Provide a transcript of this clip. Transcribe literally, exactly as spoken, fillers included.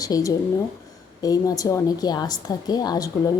সেই জন্য এই মাছে অনেকে আঁশ থাকে, আঁশগুলো আমি।